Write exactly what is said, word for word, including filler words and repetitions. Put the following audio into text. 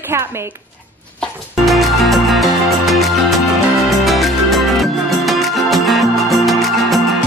Cat make?